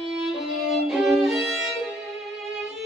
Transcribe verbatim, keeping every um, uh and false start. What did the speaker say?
(no speech)